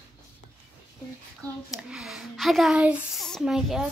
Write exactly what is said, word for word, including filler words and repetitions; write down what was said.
It's called Hi guys, my.